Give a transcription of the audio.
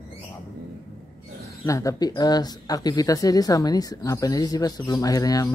Nah, tapi aktivitasnya dia selama ini ngapain aja sih Pak sebelum akhirnya?